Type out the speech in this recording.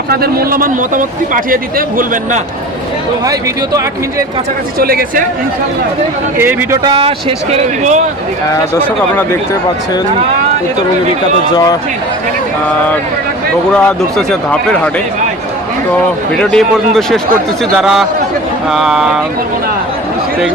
আপনাদের মূল্যবান মতামতটি পাঠিয়ে দিতে ভুলবেন না। তো ভাই, ভিডিও তো 8 মিনিটের কাছাকাছি চলে গেছে, এই ভিডিওটা শেষ করে দিব। দর্শক, আপনারা দেখতে পাচ্ছেন উত্তরবঙ্গের বিখ্যাত বগুড়া দুপচাঁচিয়া ধাপের হাটে। তো ভিডিওটি এ পর্যন্ত শেষ করতেছি। যারা।